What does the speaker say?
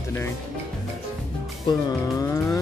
Today. But